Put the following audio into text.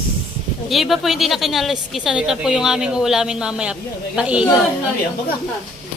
Yung iba po hindi na kinaliskisan. Ito po yung aming uulamin mamaya. Paihaw. Ano yan baga?